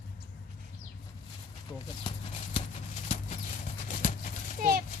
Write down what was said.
10